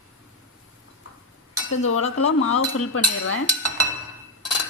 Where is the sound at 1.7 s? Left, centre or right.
Left.